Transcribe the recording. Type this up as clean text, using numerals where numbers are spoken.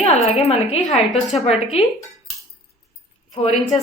అలాగే మనకి height వచ్చేపటికి 4 inches.